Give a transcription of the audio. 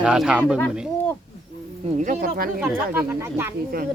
ถามเบิ่งมื้อนี้ แล้วก็ฝันเห็นซาเล้ง อาจารย์